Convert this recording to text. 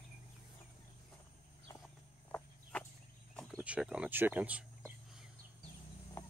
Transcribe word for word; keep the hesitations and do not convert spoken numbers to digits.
Go check on the chickens.